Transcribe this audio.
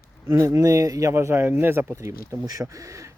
Не, я вважаю, не за потрібне, тому що.